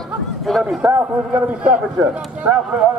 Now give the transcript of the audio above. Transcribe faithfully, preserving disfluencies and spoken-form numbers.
It's going to be South or is it going to be Staffordshire? South.